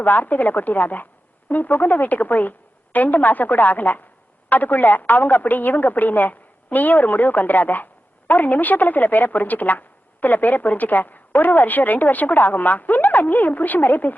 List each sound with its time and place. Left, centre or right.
0.0 s a woman's voice: left